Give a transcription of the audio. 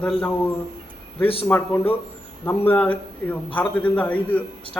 ಅದರಲ್ಲಿ ನಾವು ರಿಜಿಸ್ಟರ್ ಮಾಡಿಕೊಂಡು ನಮ್ಮ ಭಾರತದಿಂದ 5.